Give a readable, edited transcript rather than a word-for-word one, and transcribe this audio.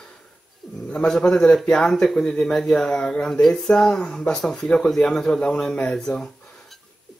La maggior parte delle piante, quindi di media grandezza, basta un filo col diametro da 1,5.